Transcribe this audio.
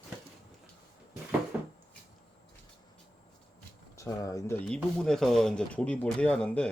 자, 이제 이 부분에서 이제 조립을 해야 하는데.